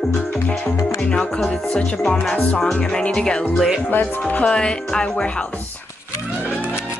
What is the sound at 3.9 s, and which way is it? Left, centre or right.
Speech, left.